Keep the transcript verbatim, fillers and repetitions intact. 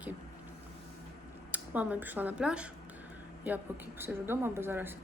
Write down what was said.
Мама пішла на пляж. Я поки посижу вдома, бо зараз.